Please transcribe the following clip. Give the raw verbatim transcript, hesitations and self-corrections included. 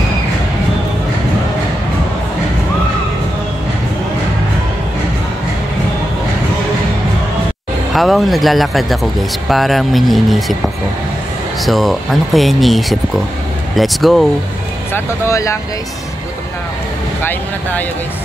Habang naglalakad ako guys, parang may iniisip ako. So, ano kaya iniisip ko? Let's go! Sa totoo lang guys, gutom na ako. Kain muna tayo guys.